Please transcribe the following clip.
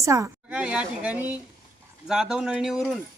या ठिकाणी जाधव नळणीवरून.